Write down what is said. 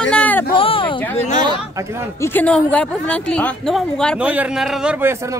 Lunar, vos. ¿Y que no va a jugar, pues, Franklin? ¿Ah? No va a jugar, pues. No, yo el narrador voy a hacer.